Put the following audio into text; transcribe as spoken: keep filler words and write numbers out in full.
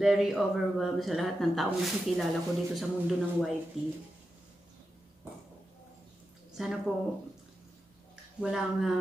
Very overwhelmed sa lahat ng taong nakikilala ko dito sa mundo ng Y T. Sana po walang